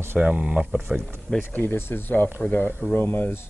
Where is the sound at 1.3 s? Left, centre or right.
Left.